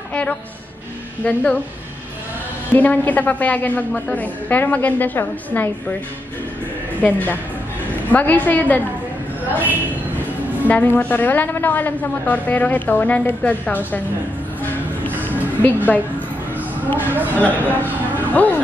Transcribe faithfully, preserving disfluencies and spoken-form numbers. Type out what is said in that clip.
Aerox. Ganda oh. Hindi naman kita papayagan magmotor eh. Pero maganda siya oh. Sniper. Ganda. Bagay sa'yo, Dad. Daming motor. Wala naman akong alam sa motor, pero ito, one hundred twelve thousand. Big bike. Malaki ba? Oh!